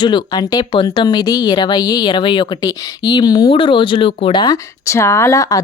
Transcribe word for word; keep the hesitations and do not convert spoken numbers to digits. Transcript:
అంటే పంతొమ్మిది, ఇరవై, ఇరవై ఒకటి ఈ మూడు రోజులు కూడా చాలా.